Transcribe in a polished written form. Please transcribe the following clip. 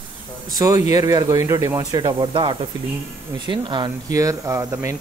So here we are going to demonstrate about the autofilling machine, and here the main